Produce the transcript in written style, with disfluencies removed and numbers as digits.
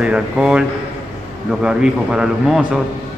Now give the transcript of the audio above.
El alcohol, los barbijos para los mozos.